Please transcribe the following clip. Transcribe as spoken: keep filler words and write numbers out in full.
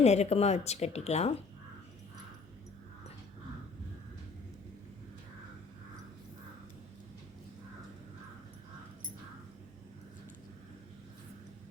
நெருக்கமாக வச்சு கட்டிக்கலாம்.